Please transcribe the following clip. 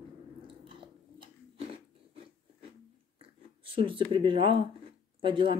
С улицы прибежала, по делам.